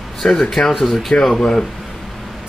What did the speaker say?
It says it counts as a kill, but